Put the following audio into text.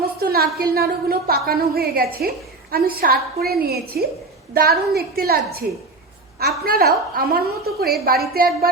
সমস্ত নারকেল নাড়ুগুলো পাকানো হয়ে গেছে, আমি সার্ভ করে নিয়েছি। দারুণ দেখতে লাগছে। আপনারাও আমার মতো করে বাড়িতে একবার।